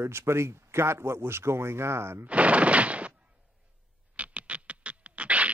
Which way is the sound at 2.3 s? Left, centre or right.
Centre.